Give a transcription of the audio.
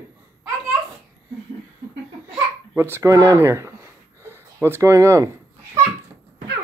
What's going on here? What's going on?